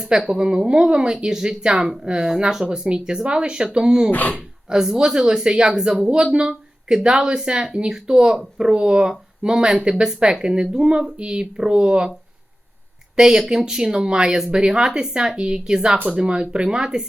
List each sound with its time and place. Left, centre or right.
0.3 s speech: centre
4.1 s speech: left
4.7 s speech: centre
13.1 s speech: centre